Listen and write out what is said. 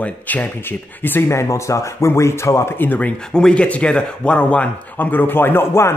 Championship. You see, Man Monster, when we toe up in the ring, when we get together one-on-one, I'm going to apply not one,